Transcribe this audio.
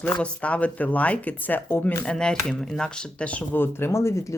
Важливо ставити лайки, це обмін енергіями. Інакше те, що ви отримали від